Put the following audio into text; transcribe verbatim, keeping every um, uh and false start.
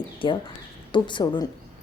तूप सोडून.